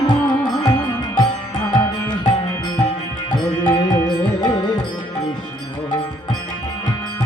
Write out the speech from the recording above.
Hare Hare. Hare Krishna.